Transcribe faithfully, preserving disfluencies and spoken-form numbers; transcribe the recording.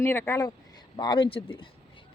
అన్ని రకాలు బాగా పెంచుద్ది.